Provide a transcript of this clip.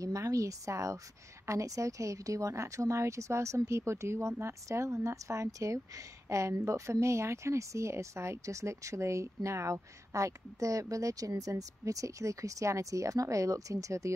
You marry yourself, and it's okay if you do want actual marriage as well. Some people do want that still, and that's fine too. But for me, I kind of see it as like just literally now, like the religions and particularly Christianity. I've not really looked into the